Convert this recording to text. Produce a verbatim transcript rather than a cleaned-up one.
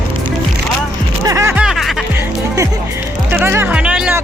तो कसा हाणायला.